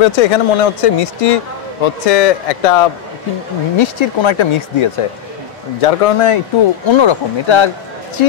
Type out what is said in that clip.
হচ্ছে এখানে মনে হচ্ছে মিষ্টি হচ্ছে একটা মিষ্টির কোনো একটা মিক্স দিয়েছে, যার কারণে একটু অন্যরকম। এটা।